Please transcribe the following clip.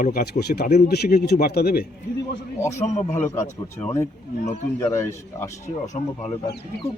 ভালো কাজ করছে, তাদের উদ্দেশ্যে কি কিছু বার্তা দেবে? অসম্ভব ভালো কাজ করছে, অনেক নতুন যারা আসছে, অসম্ভব ভালো কাজ করছে, খুব।